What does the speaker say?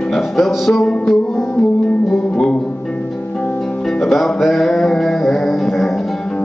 And I felt so good about that.